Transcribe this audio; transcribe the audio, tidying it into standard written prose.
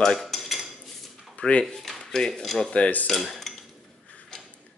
Like pre-rotation.